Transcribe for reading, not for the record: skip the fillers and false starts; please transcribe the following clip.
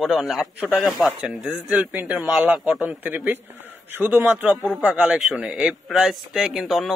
করে অনলি 800 টাকা পাচ্ছেন ডিজিটাল প্রিন্টের মালহা cotton three piece, শুধুমাত্র অপরূপা কালেকশনে। এই প্রাইসটাই কিন্তু অন্য